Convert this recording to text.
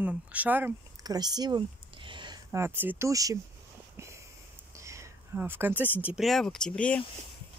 Шаром, красивым, цветущим. В конце сентября, в октябре.